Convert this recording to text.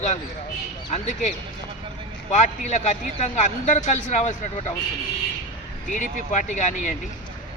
అందుకే పార్టీలకు అతీతంగా అందరూ కలిసి రావాల్సినటువంటి అవసరం ఉంది. టీడీపీ పార్టీ కానివ్వండి,